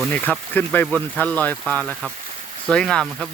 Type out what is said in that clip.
นี่ครับขึ้นไปบนชั้นลอยฟ้าแล้วครับ สวยงามครับ